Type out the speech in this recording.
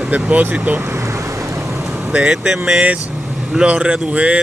El depósito de este mes lo redujeron.